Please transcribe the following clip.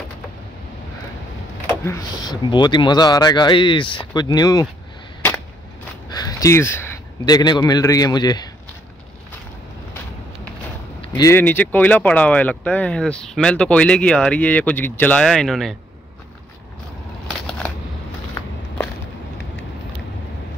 बहुत ही मज़ा आ रहा है गाइस, कुछ न्यू चीज़ देखने को मिल रही है मुझे। ये नीचे कोयला पड़ा हुआ है लगता है, स्मेल तो कोयले की आ रही है, ये कुछ जलाया है इन्होंने।